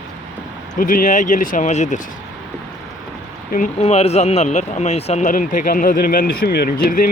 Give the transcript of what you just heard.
Bu dünyaya geliş amacıdır. Umarız anlarlar ama insanların pek anladığını ben düşünmüyorum. Girdiğim